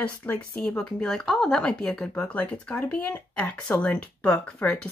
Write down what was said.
Just like see a book and be like, oh, that might be a good book. Like, it's got to be an excellent book for it to